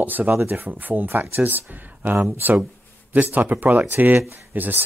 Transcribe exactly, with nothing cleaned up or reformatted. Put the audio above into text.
Lots of other different form factors. Um, so this type of product here is a